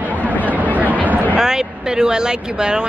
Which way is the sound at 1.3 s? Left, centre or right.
Centre.